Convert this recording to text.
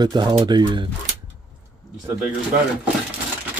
At the Holiday Inn. You said bigger is better.